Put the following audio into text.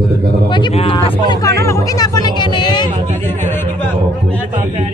Kowe iki tugasmu ning kono lho, kowe iki nyapa ning kene?